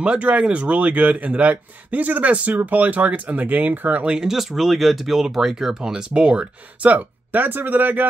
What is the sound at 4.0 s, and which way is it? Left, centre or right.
Speech, centre.